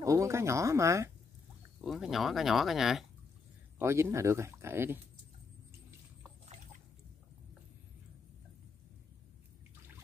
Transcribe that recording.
Ủa con cá nhỏ mà. Ủa cá nhỏ cả nhà. Có dính là được rồi, kệ đi.